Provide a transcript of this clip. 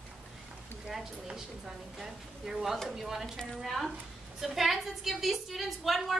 Congratulations, Anika. You're welcome. You want to turn around? So parents, let's give these students one more